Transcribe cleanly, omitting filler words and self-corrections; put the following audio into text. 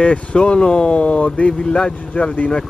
Sono dei villaggi giardino, ecco.